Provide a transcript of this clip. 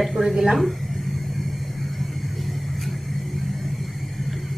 করে দিলাম।